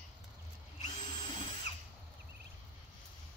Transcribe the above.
(no speech)